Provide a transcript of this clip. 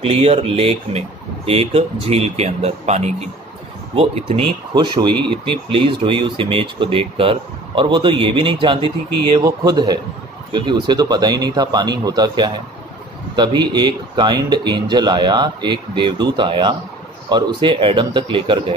Clear lake में, एक झील के अंदर पानी की। वो इतनी खुश हुई, इतनी प्लीज्ड हुई उस इमेज को देखकर, और वो तो ये भी नहीं जानती थी कि ये वो खुद है, क्योंकि उसे तो पता ही नहीं था पानी होता क्या है। तभी एक काइंड एंजल आया, एक देवदूत आया और उसे एडम तक लेकर गया।